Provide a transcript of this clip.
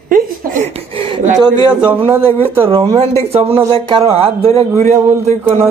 যদিও স্বপ্ন দেখবিস তো রোমান্টিক স্বপ্ন দেখ, কারো হাত ধরে ঘুরিয়ে বলতে কোনো।